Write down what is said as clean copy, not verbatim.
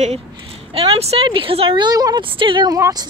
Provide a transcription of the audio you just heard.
And I'm sad because I really wanted to stay there and watch.